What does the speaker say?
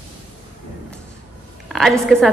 आज इसके साथ।